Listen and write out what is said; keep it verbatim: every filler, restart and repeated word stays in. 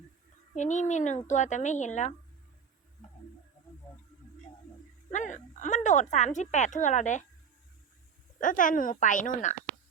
อยู่นี่มีหนึ่งตัวแต่ไม่เห็นแล้ว มันมันโดดสามสิบแปดเทื่อแล้วเด้ แล้วแต่หนูไปนู่นน่ะ